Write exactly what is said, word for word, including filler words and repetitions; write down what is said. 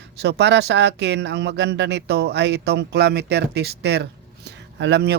So para sa akin, ang maganda nito ay itong kilometer tester. Alam nyo.